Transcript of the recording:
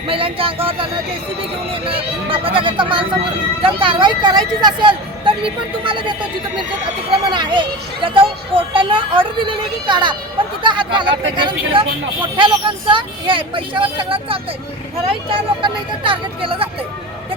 महिलांच्या अंगावर जाणं, जेसीबी घेऊन येणं, बाबाच्या घरचा माल समोर. जर कारवाई करायचीच असेल तर मी पण तुम्हाला देतो. जिथं मिरजेत अतिक्रमण आहे, त्याचं कोर्टानं ऑर्डर दिलेली आहे की काढा, पण तिथं हात घालत नाही, कारण तिथं मोठ्या लोकांचं हे आहे, पैशावर सगळं चालतंय. ठराविक चार लोकांना इथं टार्गेट केलं जातंय. ते.